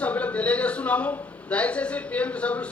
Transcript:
సభ్యులకు తెలియజేస్తున్నాము. దయచేసి పిఎంసి సభ్యులు.